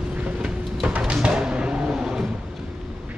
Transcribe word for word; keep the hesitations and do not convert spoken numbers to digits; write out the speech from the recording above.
(no speech)